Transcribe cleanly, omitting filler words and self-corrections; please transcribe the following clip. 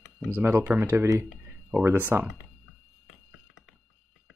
times the metal permittivity over the sum.